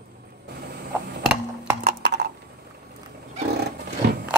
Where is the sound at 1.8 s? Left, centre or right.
Right.